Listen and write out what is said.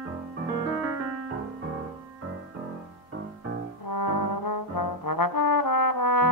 (no speech)